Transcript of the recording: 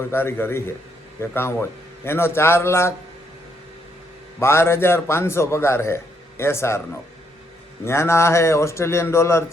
કારીગરી છે કે કામ હોય, એનો 4,12,500 પગાર છે એસઆરનો. ત્યાંના હે ઓસ્ટ્રેલિયન ડોલર.